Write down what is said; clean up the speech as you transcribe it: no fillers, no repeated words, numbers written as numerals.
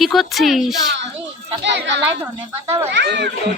কি করছিস? সকালবেলায় ধনে পাতা।